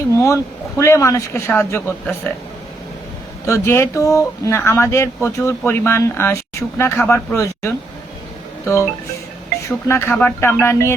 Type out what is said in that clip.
মন খুলে মানুষকে সাহায্য করতেছে। তো যেহেতু আমাদের প্রচুর পরিমাণ শুকনা খাবার প্রয়োজন, তো শুকনা খাবারটা আমরা নিয়ে।